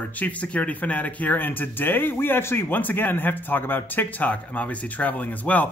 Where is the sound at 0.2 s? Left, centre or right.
Left.